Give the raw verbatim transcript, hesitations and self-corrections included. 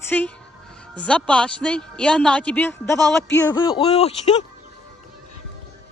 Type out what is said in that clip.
Запашной, и она тебе давала первые уроки.